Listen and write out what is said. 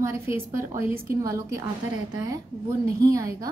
हमारे फेस पर oily skin वालों के आता रहता है वो नहीं आएगा।